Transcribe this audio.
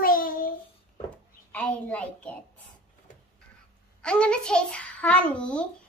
I like it. I'm gonna taste honey.